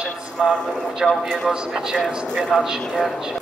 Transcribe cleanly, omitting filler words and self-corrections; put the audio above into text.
Zmarłym udział w Jego zwycięstwie nad śmiercią.